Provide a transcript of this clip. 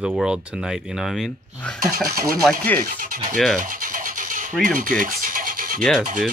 The world tonight, you know what I mean? With my kicks. Yeah. Freedom kicks. Yes, dude.